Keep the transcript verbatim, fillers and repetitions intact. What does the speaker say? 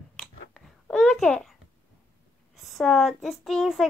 Oh, look it. So this thing's like.